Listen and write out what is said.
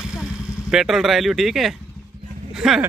Petrol डराई लियो, ठीक है।